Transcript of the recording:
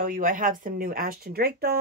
You, I have some new Ashton Drake dolls.